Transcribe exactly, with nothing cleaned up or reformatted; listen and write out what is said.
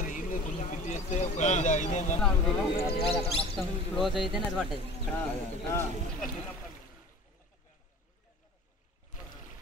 Close అయితేనే అది పడ్డది.